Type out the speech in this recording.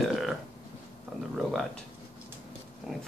There on the robot.